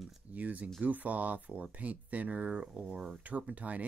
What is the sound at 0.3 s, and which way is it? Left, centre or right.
Speech, right.